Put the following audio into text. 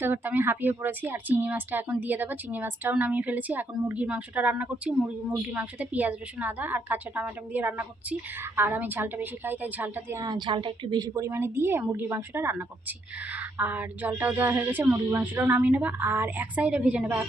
করতে আমি হাঁপিয়ে পড়েছি। আর চিংড়ি মাছটা এখন দিয়ে দেবো, চিংড়ি মাছটাও নামিয়ে ফেলেছি। এখন মুরগির মাংসটা রান্না করছি। মুরগির মাংসতে পেঁয়াজ, রসুন, আদা আর কাঁচা টমেটো দিয়ে রান্না করছি। আর আমি ঝালটা বেশি খাই, তাই ঝালটা একটু বেশি পরিমাণে দিয়ে মুরগির মাংসটা রান্না করছি। আর জলটাও দেওয়া হয়ে গেছে, মুরগির মাংসটাও নামিয়ে নেবো। আর এক সাইডে ভেজে নেবো।